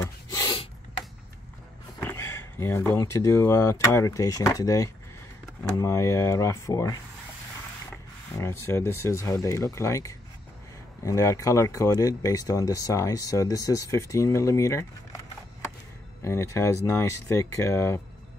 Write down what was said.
Yeah, I'm going to do a tire rotation today on my RAV4. Alright, so this is how they look like, and they are color coded based on the size. So this is 15 millimeter, and it has nice thick